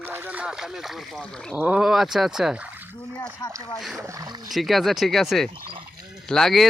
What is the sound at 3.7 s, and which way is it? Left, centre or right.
Speech, centre.